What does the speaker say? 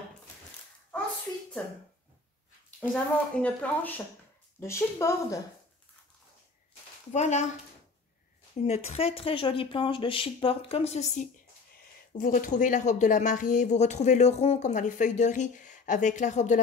Ensuite, nous avons une planche de chipboard. Voilà, une très très jolie planche de chipboard comme ceci. Vous retrouvez la robe de la mariée, vous retrouvez le rond comme dans les feuilles de riz avec la robe de la